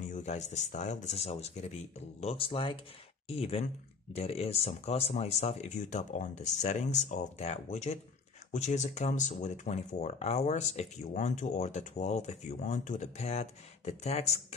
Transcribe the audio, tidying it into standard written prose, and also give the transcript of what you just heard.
You guys the style, this is how it's gonna be, it looks like. Even there is some customized stuff if you tap on the settings of that widget, which is it comes with the 24 hours if you want to, or the 12 if you want to, the pad, the text.